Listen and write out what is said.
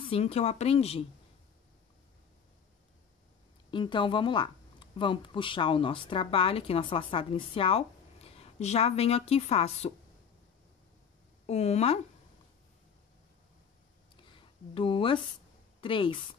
Assim que eu aprendi. Então, vamos lá. Vamos puxar o nosso trabalho aqui, nossa laçada inicial. Já venho aqui, faço uma, duas, três.